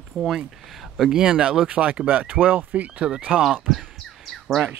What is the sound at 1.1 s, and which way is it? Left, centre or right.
Speech, centre.